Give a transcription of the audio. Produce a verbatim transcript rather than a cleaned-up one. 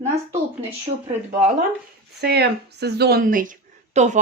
Наступне, що придбала, це сезонний товар.